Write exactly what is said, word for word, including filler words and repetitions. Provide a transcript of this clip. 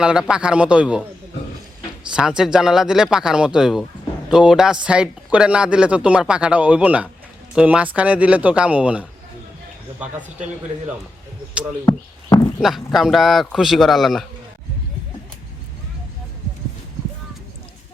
জানালাটা পাখার মতো হইব, সানসেট জানালা দিলে পাখার মতো হইব। তো ওটা সাইড করে না দিলে তো তোমার পাখাটা হইব না, তুমি মাঝখানে দিলে তো কাম হইব না। পাকা সিস্টেমে করে দিলাম পুরা লইব। না, কামটা খুশি করা না।